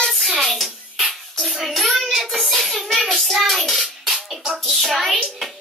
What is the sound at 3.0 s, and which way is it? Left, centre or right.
Hands, centre.